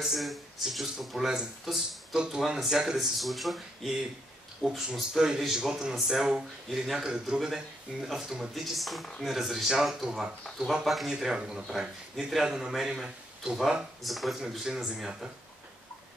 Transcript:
Се чувства полезен. То това навсякъде се случва и общността или живота на село или някъде другаде автоматически не разрешава това. Това пак ние трябва да го направим. Ние трябва да намериме това, за което сме дошли на земята.